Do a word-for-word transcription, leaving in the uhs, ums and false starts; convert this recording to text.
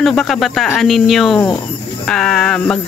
Ano ba kabataan ninyo ah, mag